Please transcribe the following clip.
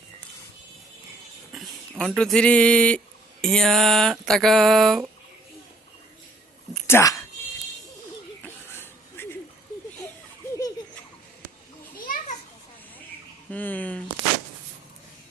1 2 3, ইয়া তাকাও, যা। হুম।